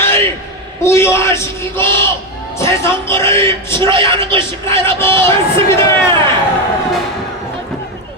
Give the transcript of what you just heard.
무효화시키고 새 선거를 치러야 하는 것입니다, 여러분. 맞습니다.